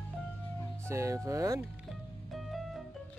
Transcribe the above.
7.